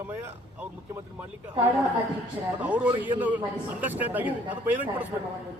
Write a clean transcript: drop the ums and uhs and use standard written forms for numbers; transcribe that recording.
ಅವ್ರು ಮುಖ್ಯಮಂತ್ರಿ ಮಾಡ್ಲಿಕ್ಕೆ ಕಾಡಾ ಅಧ್ಯಕ್ಷರಾದ ಅವರೊಳಗೆ ಏನು ಅಂಡರ್ಸ್ಟ್ಯಾಂಡ್ ಆಗಿದೆ, ಅದು ಬಹಿರಂಗಪಡಿಸಬೇಕು. ಕಾರ್ಯಕ್ರಮವನ್ನು.